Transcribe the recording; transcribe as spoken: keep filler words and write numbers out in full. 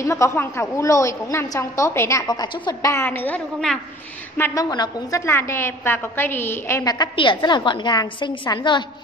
Mà có hoàng thảo u lồi cũng nằm trong top đấy ạ, có cả trúc Phật bà nữa đúng không nào? Mặt bông của nó cũng rất là đẹp và có cây thì em đã cắt tỉa rất là gọn gàng, xinh xắn rồi.